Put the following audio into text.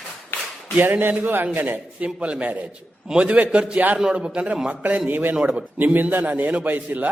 ಎರಡನೇನಿಗೂ ಹಂಗನೆ simple marriage. ಮದುವೆ ಖರ್ಚು ಯಾರು ನೋಡ್ಬೇಕಂದ್ರೆ ಮಕ್ಕಳೇ, ನೀವೇ ನೋಡ್ಬೇಕು. ನಿಮ್ಮಿಂದ ನಾನೇನು ಬಯಸಿಲ್ಲ.